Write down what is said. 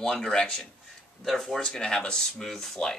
One direction. Therefore, it's going to have a smooth flight.